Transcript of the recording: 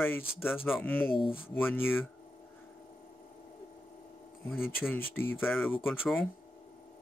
Does not move when you change the variable control.